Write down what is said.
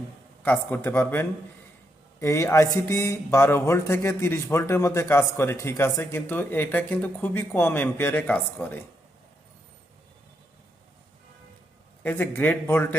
কাজ করতে পারবেন। এই আইসিটি 12 ভোল্ট থেকে 30 ভোল্টের মধ্যে কাজ করে ঠিক আছে, কিন্তু এটা কিন্তু খুবই কম এম্পিয়ারে কাজ করে। এই যে গ্রেড ভোল্টেজ।